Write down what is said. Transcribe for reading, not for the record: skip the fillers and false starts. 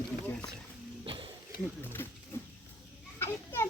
ঠিক আছে।